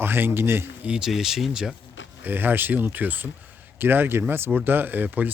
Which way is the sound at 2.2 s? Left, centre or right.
Right.